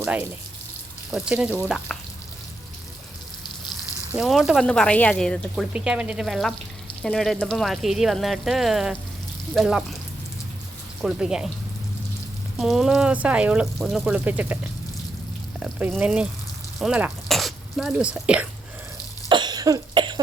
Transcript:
ചൂടായില്ലേ കൊച്ചിന് ചൂടാ. ഇങ്ങോട്ട് വന്ന് പറയുക ചെയ്തത്. കുളിപ്പിക്കാൻ വേണ്ടിയിട്ട് വെള്ളം ഞാനിവിടെ ഇരുന്നപ്പം കിഴി വന്നിട്ട് വെള്ളം കുളിപ്പിക്കാൻ. 3 ദിവസമായോളൂ ഒന്ന് കുളിപ്പിച്ചിട്ട്. അപ്പോൾ ഇന്നിനി മൂന്നല്ല 4 ദിവസമായി.